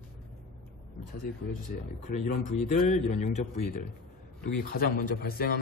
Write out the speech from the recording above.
자세히 보여주세요. 그런 이런 부위들, 이런 용접 부위들, 녹이 가장 먼저 발생하는.